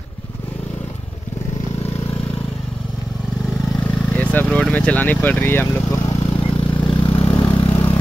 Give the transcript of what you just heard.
ये सब रोड में चलानी पड़ रही है हम लोग को।